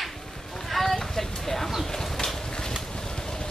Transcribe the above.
ចេញ5។